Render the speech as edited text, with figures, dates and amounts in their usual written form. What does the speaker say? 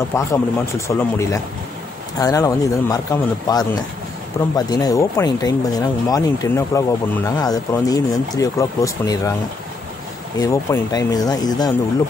பார்க்க முடியுமான்னு சொல்லி சொல்ல முடியல. அதனால் வந்து இதை வந்து மறக்காமல் வந்து பாருங்கள். அப்புறம் பார்த்தீங்கன்னா ஓப்பனிங் டைம் பார்த்தீங்கன்னா மார்னிங் 10 ஓ கிளாக் ஓப்பன் பண்ணாங்க. அதுக்கப்புறம் வந்து ஈவினிங் வந்து 3 ஓ கிளாக் க்ளோஸ் பண்ணிடுறாங்க. இது ஓப்பனிங் டைம் இதுதான். இதுதான் வந்து உள்ளே.